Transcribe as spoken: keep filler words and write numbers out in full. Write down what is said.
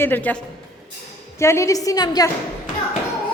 Gelir gel. Gel Elif Sinem gel.